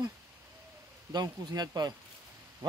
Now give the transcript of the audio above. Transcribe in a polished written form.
Dá um cozinhado para.